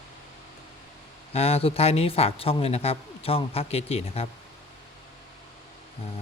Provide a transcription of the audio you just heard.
สุดท้ายนี้ฝากช่องเลยนะครับ ช่องพระเกจินะครับ